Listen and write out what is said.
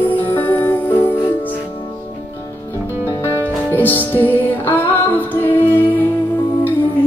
Ich stehe auf dich.